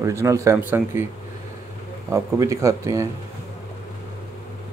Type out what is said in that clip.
Original Samsung की, आपको भी दिखाते हैं।